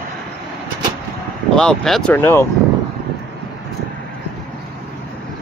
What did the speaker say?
Allow pets or no?